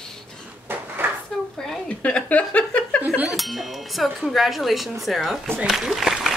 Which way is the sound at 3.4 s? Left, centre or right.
Centre.